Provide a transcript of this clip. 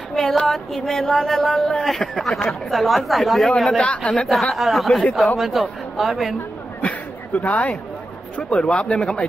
เมลอนอีเมลอนเมลอนเลย ใส่ร้อนใส่ร้อน เดี๋ยวอันนั้นจ๊ะอันนั้นจ๊ะ ไม่ใช่โจ๊ก มันจบเอาให้เป็น สุดท้ายช่วยเปิดวาร์ปได้ไหมครับ